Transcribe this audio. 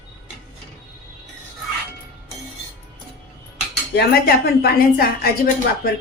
यामध्ये आपण पाण्याचा अजिबात वापर